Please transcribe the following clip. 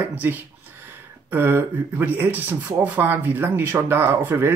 Sich über die ältesten Vorfahren, wie lange die schon da auf der Welt.